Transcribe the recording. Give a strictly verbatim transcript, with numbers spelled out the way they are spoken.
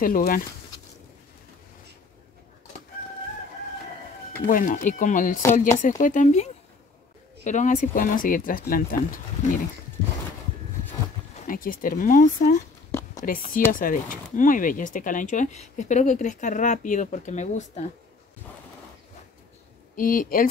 Lugar. Bueno, y como el sol ya se fue también, pero aún así podemos seguir trasplantando. Miren, aquí está hermosa, preciosa de hecho, muy bella este calanchoe. Espero que crezca rápido porque me gusta. Y el